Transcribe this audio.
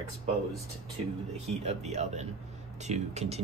Exposed to the heat of the oven to continue.